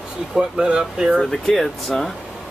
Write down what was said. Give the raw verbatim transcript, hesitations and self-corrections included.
Equipment up here. For the kids, huh?